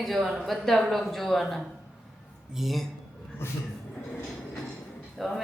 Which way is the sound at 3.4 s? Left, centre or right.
Left.